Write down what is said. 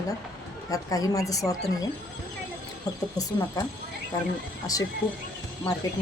यात काही माझा स्वार्थ नाही आहे, फक्त फसू नका, कारण असे खूप मार्केट.